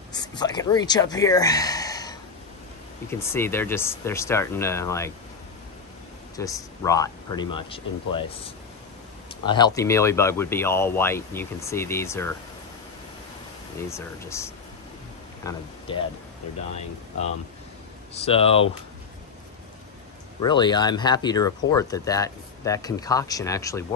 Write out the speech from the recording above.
Let's see if I can reach up here. You can see they're starting to like just rot pretty much in place. A healthy mealybug would be all white, and you can see these are just kind of dead. They're dying. So really, I'm happy to report that that concoction actually worked.